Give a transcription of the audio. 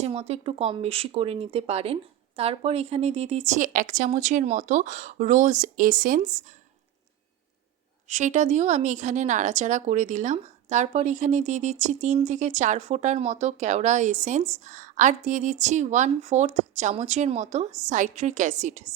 মতো একটু কম বেশি করে নিতে পারেন। তারপর এখানে দিয়ে দিচ্ছি 1 চামচের মতো রোজ এসেন্স, সেটা দিয়েও আমি এখানে নাড়াচাড়া করে দিলাম। তারপর এখানে দিয়ে দিচ্ছি 3 থেকে 4 ফোঁটার মতো কেওড়া এসেন্স, আর দিয়ে দিচ্ছি 1/4 চামচের মতো সাইট্রিক অ্যাসিড।